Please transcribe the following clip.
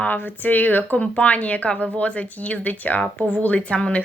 В цій компанії, яка вивозить, їздить по вулицям, у них.